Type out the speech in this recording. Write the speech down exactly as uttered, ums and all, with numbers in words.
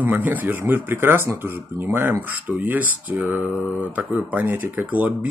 Момент, я же, мы прекрасно тоже понимаем, что есть э, такое понятие, как лоббизм.